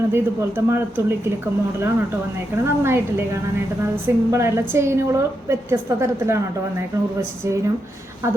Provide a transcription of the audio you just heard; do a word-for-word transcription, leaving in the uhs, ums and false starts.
ഇതുപോലത്തെ മഴത്തുള്ളിക്കിലൊക്കെ മോഡലാണ് കേട്ടോ വന്നേക്കണത്. നന്നായിട്ടില്ലേ കാണാനായിട്ട്? നല്ല സിമ്പിളായിട്ടുള്ള ചെയിനുകൾ വ്യത്യസ്ത തരത്തിലാണ് കേട്ടോ വന്നേക്കണത്. ഉർവശി ചെയിനും.